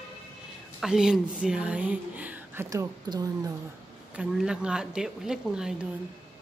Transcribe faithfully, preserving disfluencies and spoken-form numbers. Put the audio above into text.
A lian zia hi a tawk dawn lo, kan la nghah deuh hlek ngai dawn.